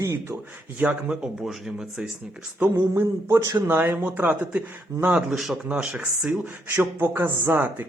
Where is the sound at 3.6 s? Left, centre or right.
Right.